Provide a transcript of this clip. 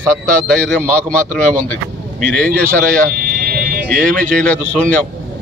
సత్తా ధైర్యం మాకు మాత్రమే ఉంది. మీరేం చేశారయ్యా? ఏమీ చేయలేదు, శూన్యం.